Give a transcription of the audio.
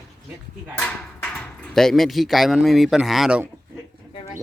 เม็ดขี้ไก่ แต่เม็ดขี้ไก่มันไม่มีปัญหาดอก ใช่ไหม